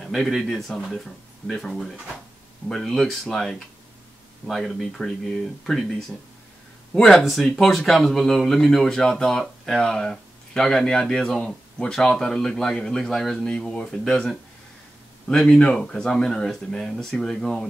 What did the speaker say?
Maybe they did something different with it. But it looks like it'll be pretty good, pretty decent. We'll have to see. Post your comments below. Let me know what y'all thought. If y'all got any ideas on what y'all thought it looked like, if it looks like Resident Evil or if it doesn't, let me know, because I'm interested, man. Let's see where they're going with.